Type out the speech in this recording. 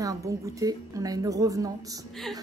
Un bon goûter, on a une revenante.